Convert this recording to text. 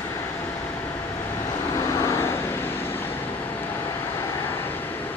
(no speech)